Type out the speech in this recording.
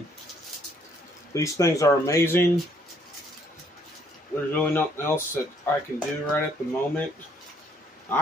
These things are amazing. There's really nothing else that I can do right at the moment.